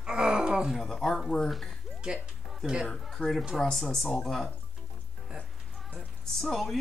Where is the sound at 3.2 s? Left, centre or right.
Left.